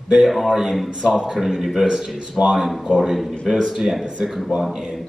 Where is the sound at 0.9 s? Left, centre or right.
Centre.